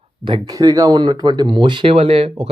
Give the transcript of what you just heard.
దగ్గరగా ఉన్నటువంటి మోషే వలె ఒక